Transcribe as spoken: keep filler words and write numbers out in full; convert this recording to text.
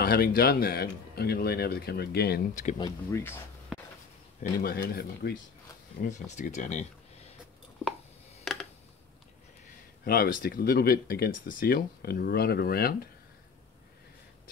Having done that, I'm going to lean over the camera again to get my grease. And in my hand I have my grease. I'm just going to stick it down here. And I will stick a little bit against the seal and run it around.